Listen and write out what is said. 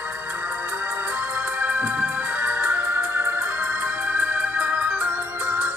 (no speech)